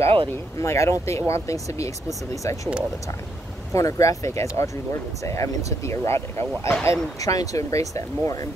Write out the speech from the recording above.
I'm like, I don't want things to be explicitly sexual all the time. Pornographic, as Audre Lorde would say. I'm into the erotic. I'm trying to embrace that more and